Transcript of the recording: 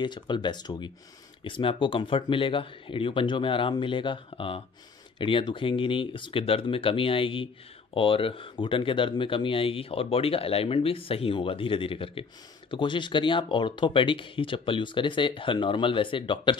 ये चप्पल बेस्ट होगी। इसमें आपको कंफर्ट मिलेगा, एड़ियों पंजों में आराम मिलेगा, एड़ियाँ दुखेंगी नहीं, इसके दर्द में कमी आएगी और घुटन के दर्द में कमी आएगी और बॉडी का अलाइनमेंट भी सही होगा धीरे धीरे करके। तो कोशिश करिए आप ऑर्थोपेडिक ही चप्पल यूज़ करें, से नॉर्मल वैसे डॉक्टर।